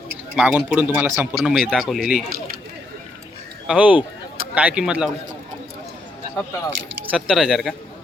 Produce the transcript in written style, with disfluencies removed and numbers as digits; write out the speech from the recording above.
मागून पुढून तुम्हाला संपूर्ण म्हैस दाखवलेली. हो, काय किंमत लावली? 70,000. 70,000 का?